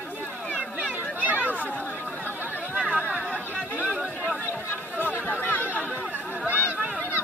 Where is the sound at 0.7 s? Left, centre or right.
Right.